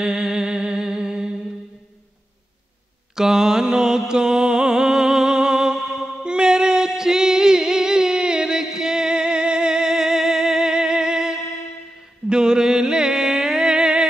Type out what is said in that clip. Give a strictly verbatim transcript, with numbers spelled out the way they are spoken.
कानों को मेरे चीर के डुरले।